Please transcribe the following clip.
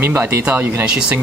Mean by data, you can actually sync.